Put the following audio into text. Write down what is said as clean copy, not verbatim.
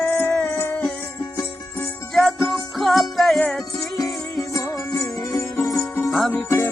যে দুঃখ পেয়েছি মনে, আমি প্রেম।